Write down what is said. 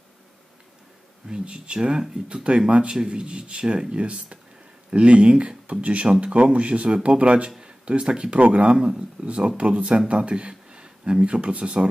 Widzicie? I tutaj macie, widzicie, jest link pod dziesiątką. Musicie sobie pobrać. To jest taki program od producenta tych mikroprocesorów.